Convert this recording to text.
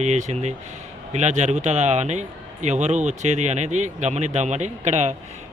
చేసింది, ఇలా జరుగుతుందా అని ఎవరు వచ్చేది అనేది గమనిద్దామని ఇక్కడ.